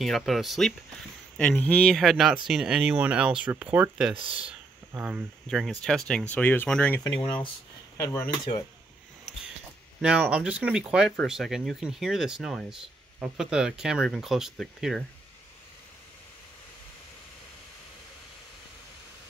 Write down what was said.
It up out of sleep, and he had not seen anyone else report this during his testing, so he was wondering if anyone else had run into it. Now, I'm just going to be quiet for a second. You can hear this noise. I'll put the camera even closer to the computer.